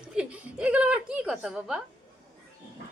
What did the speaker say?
এগুলো আবার কি কথা বাবা?